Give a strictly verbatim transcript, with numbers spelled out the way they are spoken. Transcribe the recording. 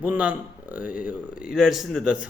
Bundan e, ilerisinde de.